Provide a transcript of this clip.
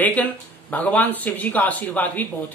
लेकिन भगवान शिव जी का आशीर्वाद भी बहुत।